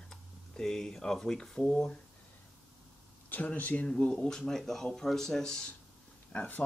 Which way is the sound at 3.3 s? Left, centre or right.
Left.